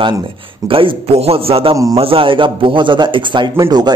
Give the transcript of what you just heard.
में। गाइस बहुत ज्यादा मजा आएगा, बहुत ज्यादा एक्साइटमेंट होगा।